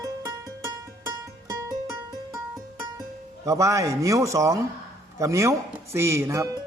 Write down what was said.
ต่อไปนิ้ว 2 กับนิ้ว 4 นะครับ